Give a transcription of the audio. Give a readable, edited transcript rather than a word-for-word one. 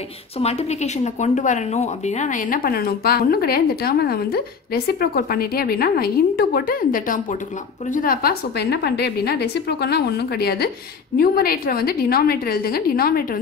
So மல்டிப்ளிகேஷனில் கொண்டு வரணும் அப்படின்னா நான் என்ன பண்ணணும்ப்பா? ஒன்றும் கிடையாது. இந்த டேர்மை நான் வந்து ரெசிப்ரோக்கல் பண்ணிட்டேன் அப்படின்னா நான் இன்ட்டு போட்டு இந்த டேர்ம் போட்டுக்கலாம். புரிஞ்சுதாப்பா? ஸோ இப்போ என்ன பண்ணுறேன் அப்படின்னா ரெசிப்ரோக்கல்னால் ஒன்றும் கிடையாது. நியூமரேட்டரை வந்து டினாமினேட்டர் எழுதுங்க, டினாமினேட்டர் வந்து